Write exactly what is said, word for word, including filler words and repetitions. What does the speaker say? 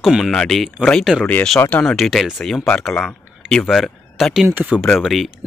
முன்னாடி ரைட்டருடைய ஷார்ட்டான டீட்டெயில்ஸையும் பார்க்கலாம். இவர் தேர்ட்டீன்த் பிப்ரவரி.